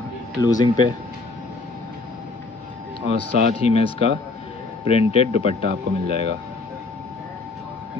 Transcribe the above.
Losing पे, और साथ ही में इसका प्रिंटेड दुपट्टा आपको मिल जाएगा।